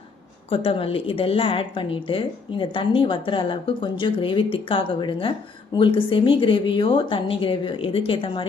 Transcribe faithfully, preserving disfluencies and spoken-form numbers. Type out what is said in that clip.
கொத்தமல்லி இதெல்லாம் ஆட் பண்ணிவிட்டு இந்த தண்ணி வத்துற அளவுக்கு கொஞ்சம் கிரேவி திக்காக விடுங்க. உங்களுக்கு செமி கிரேவியோ தண்ணி கிரேவியோ எதுக்கேற்ற மாதிரி.